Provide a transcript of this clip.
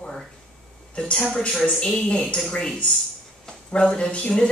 The temperature is 88 degrees. Relative humidity.